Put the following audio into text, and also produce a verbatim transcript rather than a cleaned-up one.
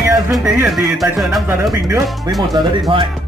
Dương Thế Hiển thì tài trợ năm giá đỡ bình nước với một giá đỡ điện thoại.